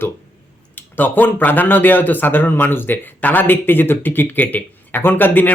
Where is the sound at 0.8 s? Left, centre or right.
Left.